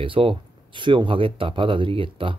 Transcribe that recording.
대해서 수용하겠다, 받아들이겠다.